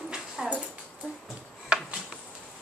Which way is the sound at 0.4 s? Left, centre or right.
Centre.